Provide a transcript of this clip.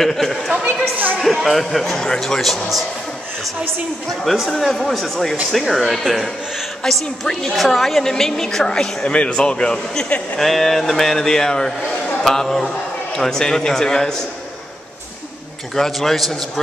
Don't make her start again. Congratulations. I seen Brittany. Listen to that voice. It's like a singer right there. I seen Brittany cry and it made me cry. It made us all go. Yeah. And the man of the hour, Pop. You want to say anything to the guys? Congratulations,